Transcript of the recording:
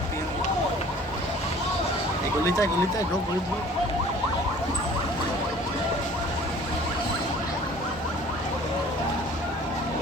এই গলিতে গলিতে ঢোক, গলিতে ঢোক।